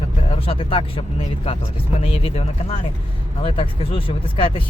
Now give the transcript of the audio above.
Рушати так, щоб не відкатуватись. У мене є відео на каналі, але так скажу, що витискаєте.